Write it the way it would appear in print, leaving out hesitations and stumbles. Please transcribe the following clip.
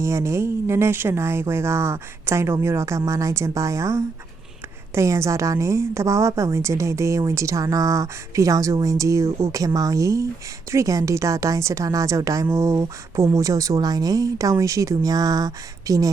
ရက်နေ့ နံနက် 8 နာရီခွဲက ကျိုင်းတုံမြို့တော်ခန်းမ၌ ကျင်းပရာ သယံဇာတနှင့် သဘာဝပတ်ဝန်းကျင်ထိန်းသိမ်းရေးဝန်ကြီးဌာန ပြည်ထောင်စုဝန်ကြီး ဦးခင်မောင်ရီ၊ တြိဂံဒေသတိုင်းစစ်ဌာနချုပ်တိုင်းမှူး ဗိုလ်မှူးချုပ်စိုးလှိုင်နှင့် တာဝန်ရှိသူများ၊ ပြည်နယ်